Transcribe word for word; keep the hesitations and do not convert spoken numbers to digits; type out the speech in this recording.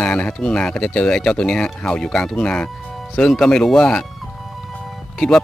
นะฮะทุ่งนาก็จะเจอไอ้เจ้าตัวนี้ฮะเห่าอยู่กลางทุ่งนา ซึ่งก็ไม่รู้ว่า คิดว่า